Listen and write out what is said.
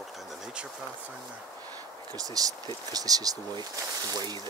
Walk down the nature path down there. Because this is the way.